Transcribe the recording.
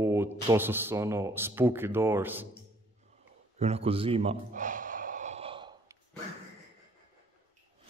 To su ono spooky doors. I onako zima.